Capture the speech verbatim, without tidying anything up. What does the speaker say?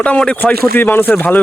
মোটামুটি ক্ষয়ক্ষতি মানুষের ভালো।